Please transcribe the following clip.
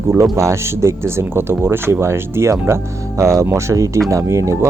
গুলো বাঁশ দেখতেছেন কত বড়, সেই বাঁশ দিয়ে আমরা মশারিটি নামিয়ে নেব।